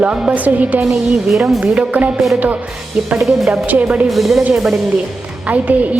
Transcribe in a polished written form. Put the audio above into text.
Block buster hit అయిన ఈ వీరం వీడొక్కనే పేరుతో ఇప్పటికే డబ్ చేయబడి విడుదల చేయబడింది. అయితే ఈ